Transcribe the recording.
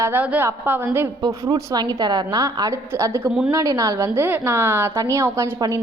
அதாவது அப்பா வந்து இப்போ ஃப்ரூட்ஸ் வாங்கி தராருன்னா, அடுத்து அதுக்கு முன்னாடி நாள் வந்து நான் தனியாக உட்காந்து பண்ணி.